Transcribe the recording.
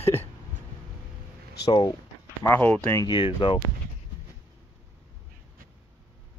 So my whole thing is, though,